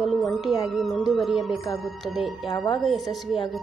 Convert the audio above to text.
ಒಂಟಿಯಾಗಿ ಮುಂದುವರಿಯಬೇಕಾಗುತ್ತದೆ. ಯಾವಾಗ ಯಶಸ್ವಿಯಾಗುತ್ತೀರಿ.